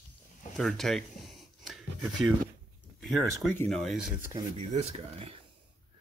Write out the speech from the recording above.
Third take. If you hear a squeaky noise, it's going to be this guy.